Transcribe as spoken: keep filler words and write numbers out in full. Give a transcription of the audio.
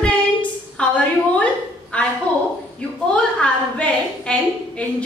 Friends, how are you all? I hope you all are well and enjoy.